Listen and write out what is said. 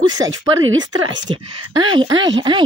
кусать в порыве страсти. Ай, ай, ай.